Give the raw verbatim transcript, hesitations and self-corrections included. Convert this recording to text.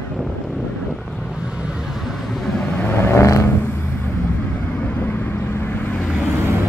(no speech)